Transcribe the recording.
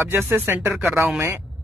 अब जैसे सेंटर कर रहा हूं मैं।